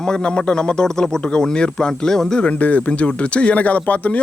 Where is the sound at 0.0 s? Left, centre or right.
Centre.